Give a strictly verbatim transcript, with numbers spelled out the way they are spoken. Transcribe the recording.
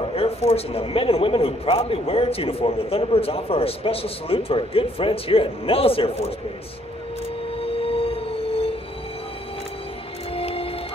Air Force and the men and women who proudly wear its uniform, the Thunderbirds offer our special salute to our good friends here at Nellis Air Force Base.